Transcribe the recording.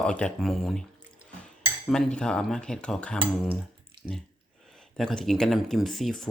ออกจากหมูนี่ มันที่เขาเอามาเฮ็ดข้าวขาหมูนี่ แต่เขาสิกินกับน้ำจิ้มซีฟู้ด